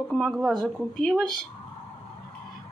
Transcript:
Сколько могла, закупилась.